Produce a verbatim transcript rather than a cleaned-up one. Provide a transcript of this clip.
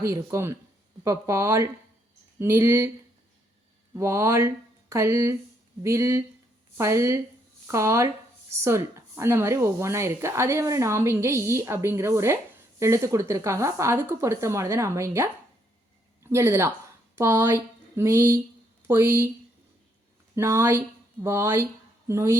இருக்கும். இப்போ பால், நில், வால், கல், வில், பல், கால், சொல், அந்த மாதிரி ஒவ்வொன்றா இருக்குது. அதே மாதிரி நாம் இங்கே ஈ அப்படிங்கிற ஒரு எழுத்து கொடுத்துருக்காங்க. அப்போ அதுக்கு பொருத்தமானதை நாம் இங்கே எழுதலாம். பாய், மெய், பொய், நாய், வாய், நொய்.